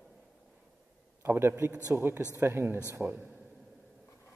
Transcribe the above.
Aber der Blick zurück ist verhängnisvoll.